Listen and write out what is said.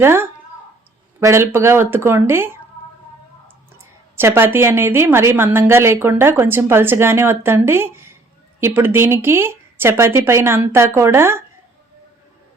వెడల్పుగా ఒత్తుకోండి. చపాతీ అనేది మరీ మందంగా లేకుండా కొంచెం పలుచగానే ఒత్తండి. ఇప్పుడు దీనికి చపాతీ పైన అంతా కూడా.